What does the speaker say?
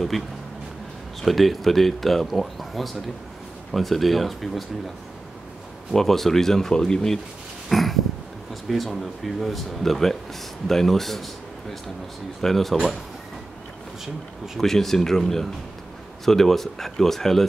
Week? Per day, Once a day. Once a day. That was previously lah. What was the reason for giving it? Because based on the previous the vet diagnosis. Vet diagnosis. Diagnosis of what? Cushing syndrome, yeah. So it was hairless.